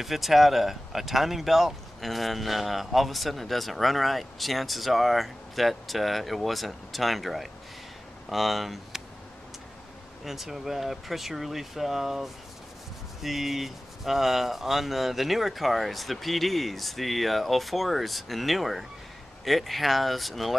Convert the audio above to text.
If it's had a timing belt and then all of a sudden it doesn't run right, chances are that it wasn't timed right. And so pressure relief valve. On the newer cars, the PDs, the 04s and newer, it has an